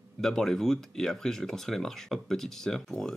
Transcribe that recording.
D'abord les voûtes et après je vais construire les marches. Hop, petit teaser pour